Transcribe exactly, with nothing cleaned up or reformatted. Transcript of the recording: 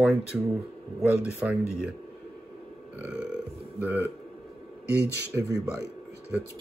Point to well define the, uh, the each every bite. Let's.